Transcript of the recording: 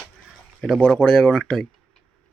এটা বড় করা যাবে অনেকটাই।